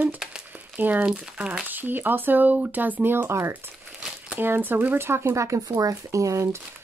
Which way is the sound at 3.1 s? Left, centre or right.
Right.